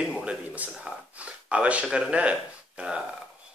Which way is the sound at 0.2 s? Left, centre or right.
Centre.